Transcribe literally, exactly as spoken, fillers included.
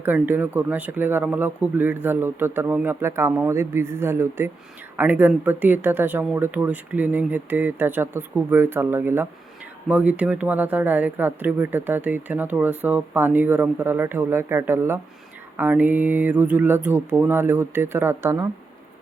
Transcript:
Continue करू नाही शकले, कारण मला खूप लेट झालं होतं. तर मग मी आपल्या कामामध्ये बिझी झाले होते आणि गणपती येतात, त्याच्यामुळे थोडीशी क्लिनिंग येते, त्याच्यातच खूप वेळ चालला गेला. मग इथे मी तुम्हाला आता डायरेक्ट रात्री भेटत आहे. तर इथे ना थोडंसं पाणी गरम करायला ठेवलं आहे कॅटलला आणि रुजूलला झोपवून आले होते. तर आता ना.